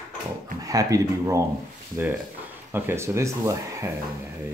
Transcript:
Well, I'm happy to be wrong there. Okay, so there's the Lahey.